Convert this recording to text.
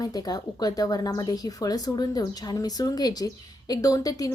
माहिती आहे का, उकळत्या वरणामध्ये ही फळं सोडून देऊन छान मिसळून घ्यायची. एक 2 ते 3.